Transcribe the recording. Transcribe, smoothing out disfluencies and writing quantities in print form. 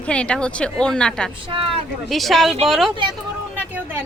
এটা হচ্ছে ওড়নাটা বিশাল বড়। এত বড় ওড়না কেউ দেয়।